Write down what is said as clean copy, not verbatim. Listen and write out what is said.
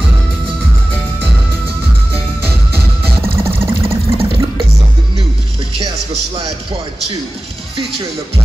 Something new, the Casper Slide Part 2, featuring the.